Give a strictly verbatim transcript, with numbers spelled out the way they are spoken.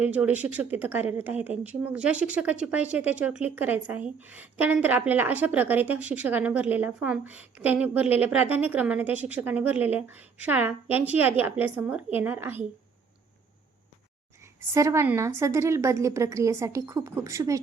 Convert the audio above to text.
जेवढे शिक्षक तिथं कार्यरत आहे त्यांची. मग ज्या शिक्षकाची पाहिजे त्याच्यावर क्लिक करायचं आहे. त्यानंतर आपल्याला अशा प्रकारे त्या शिक्षकानं भरलेला फॉर्म, त्यांनी भरलेल्या प्राधान्यक्रमाने त्या शिक्षकाने भरलेल्या शाळा यांची यादी आपल्यासमोर येणार आहे. सर्वांना सदरील बदली प्रक्रियेसाठी खूप खूप शुभेच्छा.